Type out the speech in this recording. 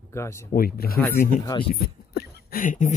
Газин. Ой, блин, Газин, извините. Газин.